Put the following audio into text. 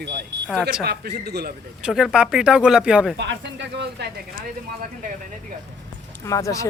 ভাই। আচ্ছা। চোখের পাপড়ি শুদ্ধ গোলাপি দেখেন। চোখের পাপড়িটাও গোলাপি হবে। পার্সেন্ট কাকে বলে তাই দেখেন। আর এই যে মাজা খান দেখা দেন, এদিকে আছে। মাজা।